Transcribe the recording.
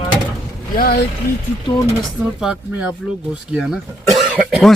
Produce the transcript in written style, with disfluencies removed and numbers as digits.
यह है कि चितवन नेशनल पार्क में आप लोग घुस गया ना? कौन?